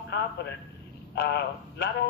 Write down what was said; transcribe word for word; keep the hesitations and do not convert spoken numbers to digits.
Confident, uh, not only.